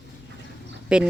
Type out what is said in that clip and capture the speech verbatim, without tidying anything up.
เป็น